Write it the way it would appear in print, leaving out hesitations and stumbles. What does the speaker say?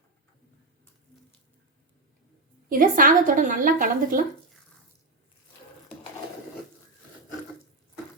இதை சாதத்தோட நல்லா கலந்துக்கலாம்.